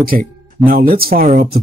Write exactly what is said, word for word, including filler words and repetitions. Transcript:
Okay, now let's fire up the